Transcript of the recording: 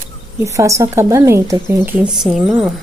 E faço o acabamento. Eu venho aqui em cima, ó.